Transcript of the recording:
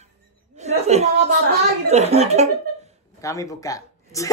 Restu mama papa gitu. Kami buka.